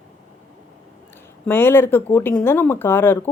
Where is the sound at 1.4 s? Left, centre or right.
Centre.